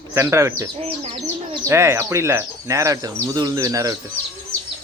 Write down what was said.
சென்டரா வெட்டு. ஏய், அப்படி இல்லை, நேராக வெட்டு. முதுகுலேருந்து நேராக வெட்டு.